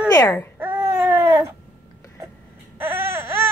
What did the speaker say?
There.